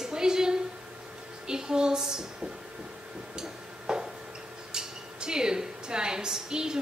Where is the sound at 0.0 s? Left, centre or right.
Centre.